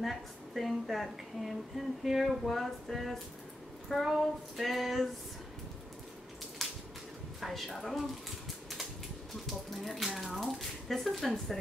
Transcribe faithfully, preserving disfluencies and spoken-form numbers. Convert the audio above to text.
Next thing that came in here was this Pearl Fizz eyeshadow. I'm opening it now. This has been sitting